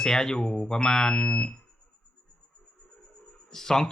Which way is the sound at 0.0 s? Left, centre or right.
Left.